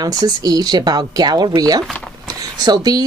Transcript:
Ounces each, about Galleria. So these